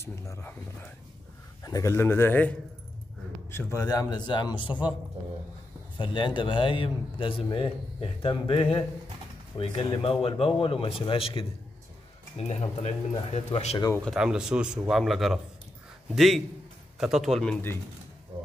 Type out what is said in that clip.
بسم الله الرحمن الرحيم. إحنا قلبنا ده اهي، شوف بقى دي عامله إزاي يا عم مصطفى. فاللي عنده بهايم لازم إيه يهتم بيها ويقلم أول بأول وما يسيبهاش كده، لأن إحنا مطلعين منها حاجات وحشة جوه، وكانت عامله سوس وعامله جرف. دي كانت أطول من دي.